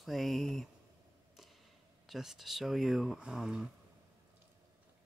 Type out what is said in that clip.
Play just to show you.